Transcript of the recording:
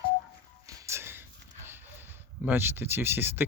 Бачите, ці всі стики.